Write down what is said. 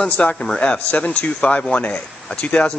Stock number F7251A, a 2000.